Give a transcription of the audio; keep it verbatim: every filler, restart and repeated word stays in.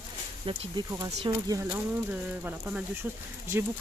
La petite décoration, guirlande, euh, voilà, pas mal de choses. J'ai beaucoup.